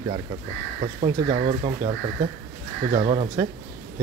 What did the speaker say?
प्यार करते हैं। बचपन से जानवर को हम प्यार करते हैं तो जानवर हमसे।